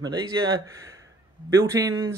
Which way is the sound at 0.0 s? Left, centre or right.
Centre.